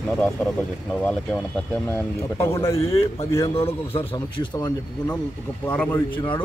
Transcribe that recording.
రాస్తారోకోలు చేస్తున్నారు. వాళ్ళకి ఏమైనా ప్రత్యామ్నాయాన్ని తప్పకుండా ఇది 15 రోజులకు ఒకసారి సమీక్షిస్తామని చెప్పుకున్నాం. ఒక ప్రారంభం ఇచ్చినాడు.